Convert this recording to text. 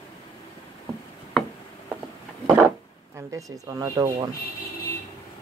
And this is another one.